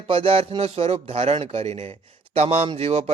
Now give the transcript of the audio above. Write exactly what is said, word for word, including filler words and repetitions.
પદાર્થનું સ્વરૂપ ધારણ કરીને તમામ જીવો પર.